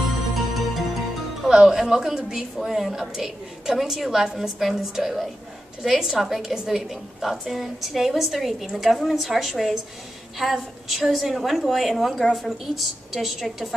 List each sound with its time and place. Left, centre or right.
0.3 s music: centre
1.5 s a woman's voice: centre
2.6 s a woman's voice: centre